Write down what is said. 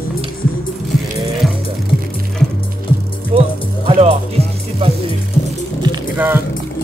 Yes. Oh, alors, qu'est-ce qui s'est passé? Eh ben,